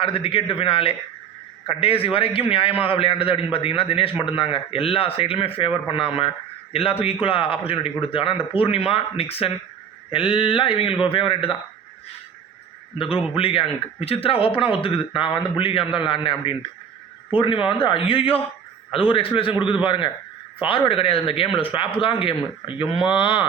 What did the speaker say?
அடுத்து ticket finale. கடைசி வரைக்கும் நியாயமாக விளையாண்டது அப்படின்னு பார்த்தீங்கன்னா தினேஷ் மட்டும்தாங்க. எல்லா சைட்லையுமே ஃபேவர் பண்ணாமல் எல்லாத்துக்கும் ஈக்குவலாக ஆப்பர்ச்சுனிட்டி கொடுத்து. ஆனால் அந்த பூர்ணிமா, நிக்சன் எல்லாம் இவங்களுக்கு ஒரு ஃபேவரேட்டு தான் இந்த குரூப் புள்ளி கேங்குக்கு. விசித்ரா ஓப்பனாக ஒத்துக்குது, நான் வந்து புள்ளி கேம் தான் விளாண்டேன் அப்படின்ட்டு. பூர்ணிமா வந்து ஐயோ அது ஒரு எக்ஸ்பிளேஷன் கொடுக்குது பாருங்கள். ஃபார்வேர்டு கிடையாது இந்த கேமில், ஸ்வாப்பு தான் கேமு. ஐயம்மா.